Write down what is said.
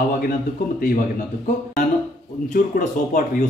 ಆವಾಗಿನದಕ್ಕೂ ಮತ್ತು ಇವಾಗಿನದಕ್ಕೂ ನಾನು ಒಂಚೂರು ಕೂಡ soap water use.